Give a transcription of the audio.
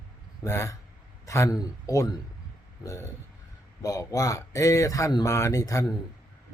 นะ ท่านอ้น บอกว่า เอ๊ะท่านมานี่ท่าน